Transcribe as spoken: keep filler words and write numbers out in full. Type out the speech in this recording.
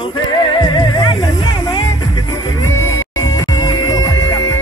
Sale bien, ¿eh?